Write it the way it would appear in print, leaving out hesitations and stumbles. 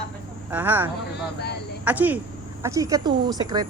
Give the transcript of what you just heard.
Ajá. Achi, achi, ¿qué tu secreto?